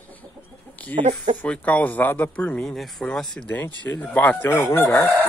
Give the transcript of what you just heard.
Que foi causada por mim, né? Foi um acidente, ele bateu em algum lugar.